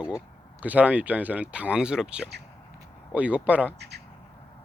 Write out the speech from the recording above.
그 사람 입장에서는 당황스럽죠. 어, 이것 봐라.